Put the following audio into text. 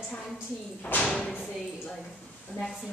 Time t, we see like a maximum.